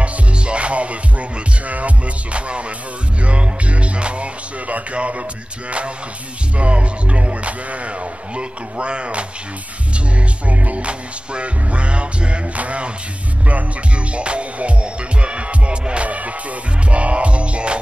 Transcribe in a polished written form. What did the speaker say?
Since I hollered from the town, mess around and heard yuck and numb. Said I gotta be down, 'cause new styles is going down. Look around you, tunes from the loom spread round and round you. Back to get my own on, they let me flow on the 35 on.